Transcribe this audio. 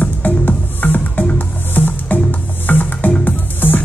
(no speech)